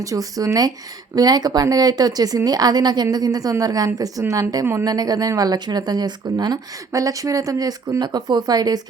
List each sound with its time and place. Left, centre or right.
0.0 s a woman's voice: right
4.6 s speech: right
4.9 s speech: right
6.9 s speech: right